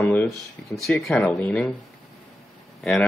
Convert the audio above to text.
Loose. You can see it kind of leaning, and